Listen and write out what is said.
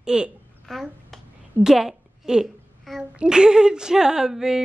It. Out. Get it. Out. Good job, baby.